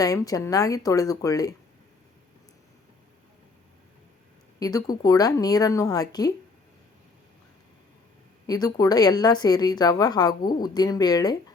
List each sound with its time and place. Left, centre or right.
0.0 s a woman's voice: centre
4.6 s a woman's voice: centre
8.4 s a woman's voice: centre